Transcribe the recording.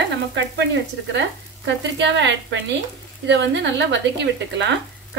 நம்ம கட் பண்ணி வச்சிருக்கிற கத்திரிக்காவை ஆட் பண்ணி இதை வந்து நல்லா வதக்கி விட்டுக்கலாம்.